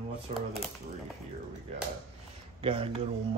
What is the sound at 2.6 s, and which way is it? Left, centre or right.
Speech, centre.